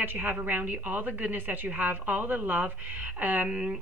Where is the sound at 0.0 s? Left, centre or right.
Right.